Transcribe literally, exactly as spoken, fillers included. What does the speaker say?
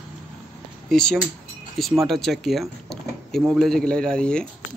ई C M smart check किया, immobiliser की light आ रही है।